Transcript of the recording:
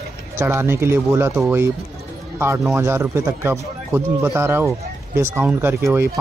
चढ़ाने के लिए बोला तो वही 8-9 हज़ार रुपये तक का खुद बता रहा हो, डिस्काउंट करके वही।